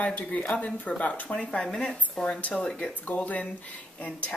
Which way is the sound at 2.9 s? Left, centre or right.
Left.